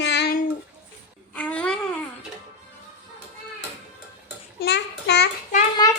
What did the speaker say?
ಅಮ್ಮ. ನಾ ನಾ.